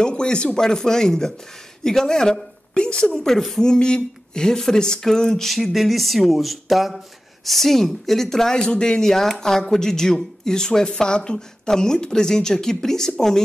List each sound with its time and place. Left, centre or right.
0.0 s a sound: left
0.6 s a woman's voice: centre
3.1 s speech: centre
9.1 s speech: centre